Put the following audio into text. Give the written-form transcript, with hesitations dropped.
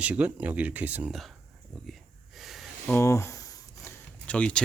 식은 여기 이렇게 있습니다. 여기 저기.